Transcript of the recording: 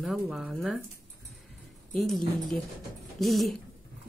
Лана и Лили. Лили.